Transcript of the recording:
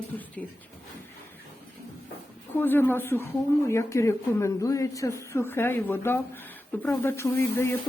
Пустити. Кози на сухому, як і рекомендується, сухе і вода. Ну, правда, чоловік дає.